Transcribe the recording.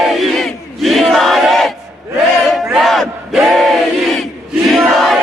Cinayet! Deprem değil, cinayet!